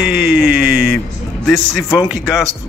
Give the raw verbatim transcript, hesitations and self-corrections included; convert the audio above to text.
desse vão que gasto.